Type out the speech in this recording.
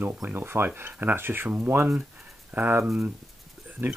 0.05, and that's just from one nuclear.